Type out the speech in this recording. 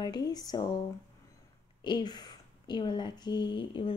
So if you're lucky, you will.